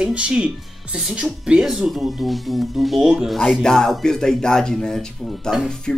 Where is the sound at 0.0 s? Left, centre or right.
Right.